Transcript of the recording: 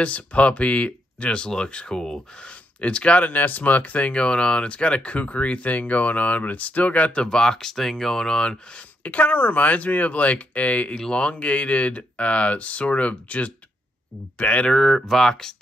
This puppy just looks cool. It's got a Nessmuk thing going on. It's got a Kukri thing going on, but it's still got the Vox thing going on. It kind of reminds me of like a elongated, sort of just better Vox.